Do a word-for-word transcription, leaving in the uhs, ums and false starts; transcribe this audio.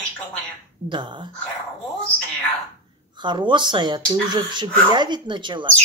Да. Хорошая. Хорошая? Ты уже шепелявить начала?